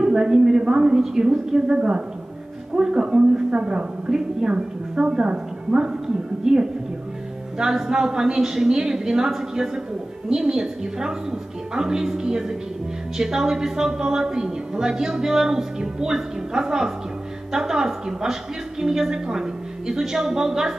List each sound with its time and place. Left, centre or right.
0.0 s a sound: right
0.7 s a woman's voice: right
6.4 s a woman's voice: right
7.7 s a woman's voice: centre